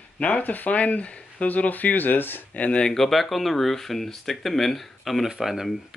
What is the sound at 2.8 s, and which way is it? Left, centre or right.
Speech, centre.